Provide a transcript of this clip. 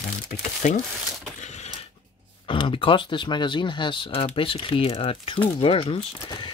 One big thing. Because this magazine has basically two versions.